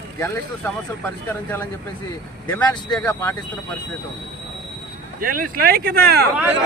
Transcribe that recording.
జర్నలిస్టుల సమస్యలు పరిష్కరించాలని చెప్పేసి డిమాండ్స్ డేగా పాటిస్తున్న పరిస్థితి ఉంది. జర్నలిస్టుల ఐక్యత.